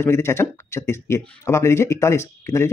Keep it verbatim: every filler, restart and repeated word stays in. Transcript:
में छह छह छत्तीस, ये। अब आप ले लीजिए इकतालीस, कितना ले लीजिए?